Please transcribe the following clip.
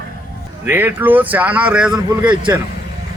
రేట్లు చాలా రీజనబుల్గా ఇచ్చాను.